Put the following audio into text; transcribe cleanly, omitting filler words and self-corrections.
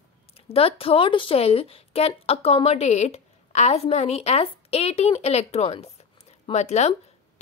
The third shell can accommodate as many as 18 electrons. मतलब।